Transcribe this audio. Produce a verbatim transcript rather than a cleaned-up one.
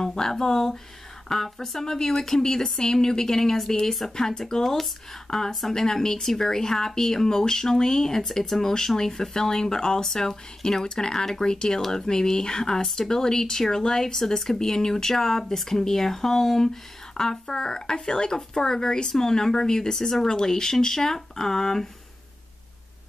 Level. Uh, for some of you, it can be the same new beginning as the Ace of Pentacles, uh, something that makes you very happy emotionally. It's, it's emotionally fulfilling, but also, you know, it's gonna add a great deal of maybe uh, stability to your life. So this could be a new job. This can be a home. Uh, for I feel like a, for a very small number of you, this is a relationship. Um,